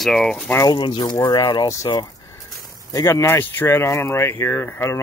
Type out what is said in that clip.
So my old ones are wore out also. They got a nice tread on them right here. I don't know.